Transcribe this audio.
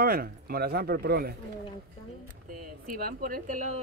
O menos. Morazán, pero ¿por dónde? Morazán. Si van por este lado.